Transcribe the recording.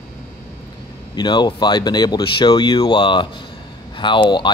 You know, if I've been able to show you how